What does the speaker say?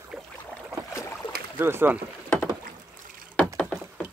S druge strane.